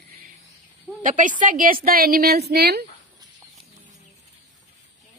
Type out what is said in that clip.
Tapaisa guess the animal's name.